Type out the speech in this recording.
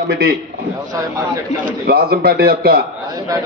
Committee Rajampet యొక్క.